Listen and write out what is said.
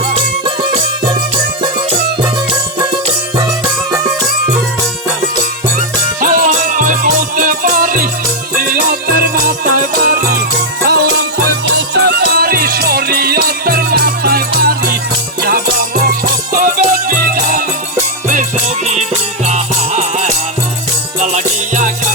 সালাম কয় বলতে পারি শরীয়তের মাথায় বাড়ি, সালাম কয় বলতে পারি শরীয়তের মাথায় বাড়ি, ইহা বড় সত্য বিধান, নবী দুজাহান লাগিয়া।